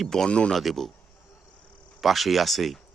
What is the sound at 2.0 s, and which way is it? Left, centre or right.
Speech, centre.